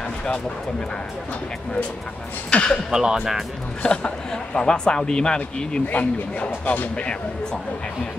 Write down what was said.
อันนี้ก็รบกวนเวลาแพ็คมาสักพักแล้ว มารอนานด้วย แต่ว่า sound ดีมากเมื่อกี้ยืนฟังอยู่นะครับแล้วก็ลงไปแอบดูของแพ็คเนี่ย